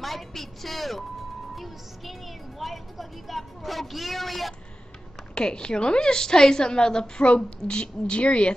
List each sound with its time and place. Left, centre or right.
0.0 s a woman's voice: centre
5.3 s a woman's voice: centre